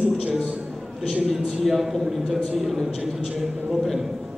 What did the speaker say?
Succes președinția Comunității Energetice Europene.